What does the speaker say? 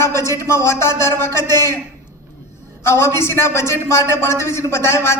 બજેટમાં હોતા દર વખતે આ ઓબીસીના બજેટ માટે બળદેવજીને બધાએ વાત.